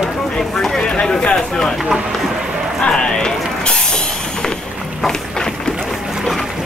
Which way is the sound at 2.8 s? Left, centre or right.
Left.